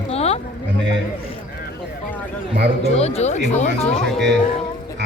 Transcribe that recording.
અને મારું તો એવું માનવું છે કે.